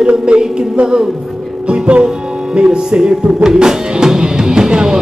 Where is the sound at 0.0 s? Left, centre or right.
Right.